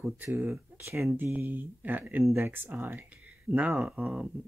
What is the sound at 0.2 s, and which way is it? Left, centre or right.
Speech, right.